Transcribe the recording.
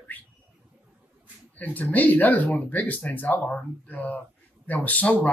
And to me, that is one of the biggest things I learned that was so right.